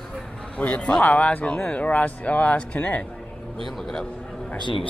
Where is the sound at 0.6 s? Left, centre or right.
Left.